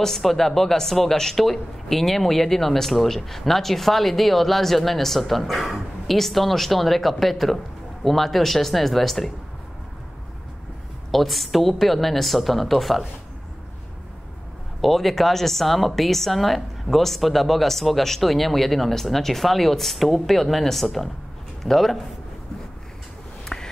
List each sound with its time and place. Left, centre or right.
0.0 s a woman's voice: centre
11.1 s a woman's voice: centre
14.8 s a woman's voice: centre
23.5 s a sound: centre